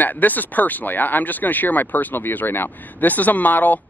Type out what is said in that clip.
Now, this is personally, I'm just going to share my personal views right now. This is a model